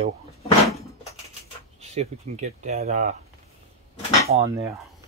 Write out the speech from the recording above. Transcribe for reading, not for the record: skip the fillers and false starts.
See if we can get that on there.